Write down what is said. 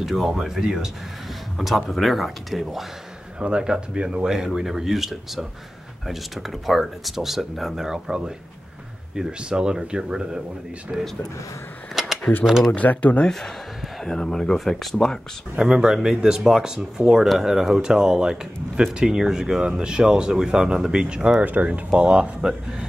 To do all my videos on top of an air hockey table. Well, that got to be in the way and we never used it, so I just took it apart. It's still sitting down there. I'll probably either sell it or get rid of it one of these days, but here's my little X-Acto knife, and I'm gonna go fix the box. I remember I made this box in Florida at a hotel like 15 years ago, and the shells that we found on the beach are starting to fall off, but